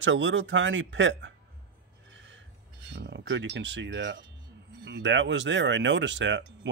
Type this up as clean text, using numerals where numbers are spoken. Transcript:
It's a little tiny pit. Oh, good, you can see that. That was there. I noticed that.